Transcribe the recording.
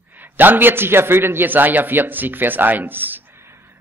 Dann wird sich erfüllen Jesaja 40, Vers 1.